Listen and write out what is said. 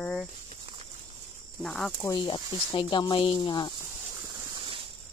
Na ako'y at least na gamay nga.